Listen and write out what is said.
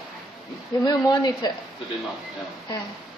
有没有 monitor？这边吗？没有。哎。